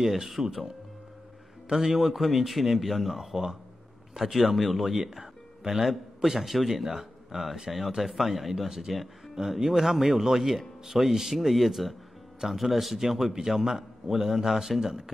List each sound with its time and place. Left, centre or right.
0.0 s a man's voice: centre
1.7 s a man's voice: centre